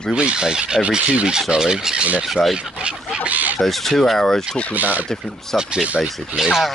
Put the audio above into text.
Every week, every 2 weeks, sorry, an episode. So it's 2 hours talking about a different subject, basically.